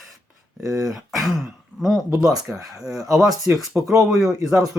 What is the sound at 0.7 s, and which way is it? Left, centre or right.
Speech, centre.